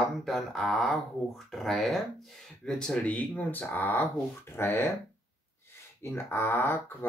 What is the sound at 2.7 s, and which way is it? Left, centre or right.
Speech, centre.